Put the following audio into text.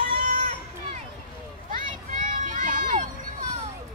Vai, Paolo!